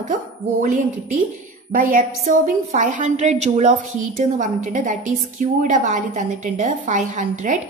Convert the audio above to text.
നമുക്ക് വോളിയം കിട്ടി. By absorbing 500 joule of heat എന്ന് പറഞ്ഞിട്ടുണ്ട്. That is ക്യൂയുടെ value തന്നിട്ടുണ്ട് 500.